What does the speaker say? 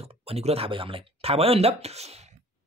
भन्ने कुरा थाहा भयो हामीलाई, थाहा भयो नि त।